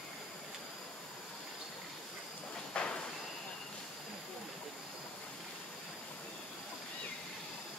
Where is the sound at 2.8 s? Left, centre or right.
Left.